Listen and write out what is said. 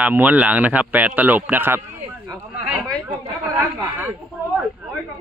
ม้วนหลังนะครับ8 ตลบนะครับ